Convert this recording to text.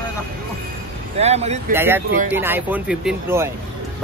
त्यामध्ये. त्याच्यात 15, iPhone 15 pro आहे.